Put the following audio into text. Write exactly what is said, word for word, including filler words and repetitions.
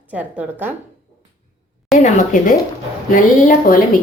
ചേർത്ത് കൊടുക്കാം. ഇനി നമുക്കിത് നല്ല പോലെ.